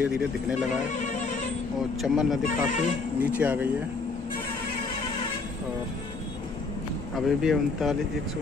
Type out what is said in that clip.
धीरे धीरे दिखने लगा है और चंबल नदी काफ़ी नीचे आ गई है और अभी भी 139।